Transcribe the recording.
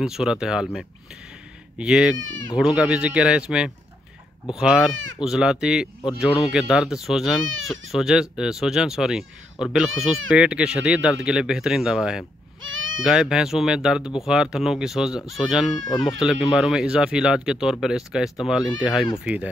सूरत हाल में। ये घोड़ों का भी जिक्र है इसमें। बुखार, उज़लाती और जोड़ों के दर्द, सोजन और बिलखुसूस पेट के शदीद दर्द के लिए बेहतरीन दवा है। गाय भैंसों में दर्द, बुखार, थनों की सोजन और मुख्तलिफ़ बीमारियों में इजाफ़ी इलाज के तौर पर इसका इस्तेमाल इंतहाई मुफीद है।